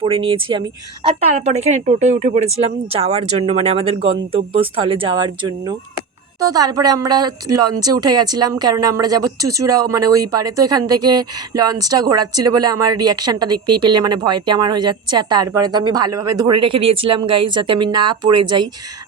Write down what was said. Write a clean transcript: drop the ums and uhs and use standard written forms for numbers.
পরে নিয়েছি আমি। আর তারপর এখানে টোটোয় উঠে পড়েছিলাম যাওয়ার জন্য, মানে আমাদের গন্তব্যস্থলে যাওয়ার জন্য। তো তারপরে আমরা লঞ্চে উঠে গেছিলাম, কেননা আমরা যাবো চুঁচুড়া, মানে ওই পারে। তো এখান থেকে লঞ্চটা ঘোরাচ্ছিলো বলে আমার রিয়াকশানটা দেখতেই পেলে, মানে ভয়তে আমার হয়ে যাচ্ছে। আর তারপরে তো আমি ভালোভাবে ধরে রেখে দিয়েছিলাম গাইজ, যাতে আমি না পড়ে যাই।